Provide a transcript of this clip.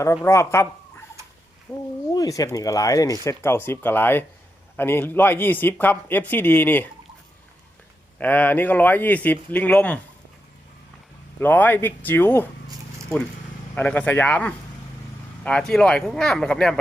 รอบๆครับ โอ้ยเซตนี่ก็หลายเลยนี่เซต90ก็หลาย อันนี้120ครับ FCD นี่ อันนี้ก็120ลิงลม100บิ๊กจิ๋ว ปุ่นอันนั้นก็สยาม ที่100ก็งามนะครับเนี่ย